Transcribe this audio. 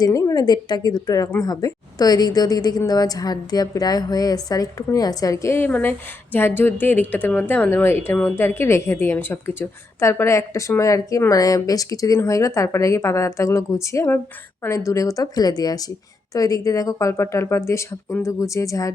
মানে 1:30 কি 2টো এরকম হবে। তো এদিক দিয়ে ওদিক দিয়ে কিন্তু আবার ঝাড় দেওয়া প্রায় হয়ে এসছে, আর একটুখানি আছে আর কি। এই মানে ঝাড় ঝুড় দিয়ে এদিকটাতে মধ্যে আমাদের এটার মধ্যে আর কি রেখে দিই আমি সব কিছু। তারপরে একটা সময় আর কি মানে বেশ কিছুদিন হয়ে গেলো, তারপরে আর কি পাতা টাতাগুলো গুছিয়ে আবার মানে দূরে কোথাও ফেলে দিয়ে আসি। তো এদিক দিয়ে দেখো কলপাট টলপাট দিয়ে সব কিন্তু গুছিয়ে ঝাড়।